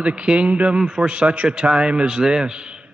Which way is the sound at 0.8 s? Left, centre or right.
Centre.